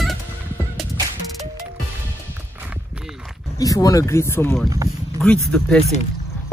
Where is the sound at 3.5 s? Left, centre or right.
Centre.